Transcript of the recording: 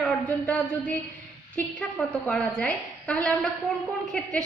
অর্জনটা যদি ঠিকঠাক মতো করা যায়, তাহলে আমরা কোন কোন ক্ষেত্রে।